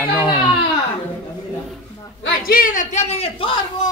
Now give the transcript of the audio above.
No. ¡Gallinas te andan estorbo!